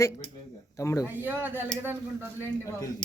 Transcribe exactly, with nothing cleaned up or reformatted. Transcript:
తమ్ముడు. అయ్యో, అది ఎలగదనుకుంటా, వదిలేండి బాబు.